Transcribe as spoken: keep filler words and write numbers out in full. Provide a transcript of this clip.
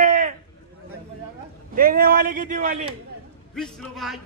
देने वाले की दिवाली. वीस रुपये.